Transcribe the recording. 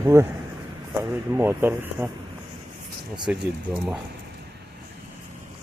Кажуть, моторошно. Ну, сидіть вдома.